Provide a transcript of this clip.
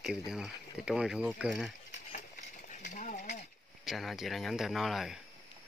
Kiểu thế nó thì trong này chúng có cơ nè. Chả nó chỉ là nhắn từ nó lại.